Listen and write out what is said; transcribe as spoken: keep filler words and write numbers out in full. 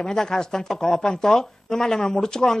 మీద కాస్తంత కోపంతో మిమ్మల్ని మేము ముడుచుకోం.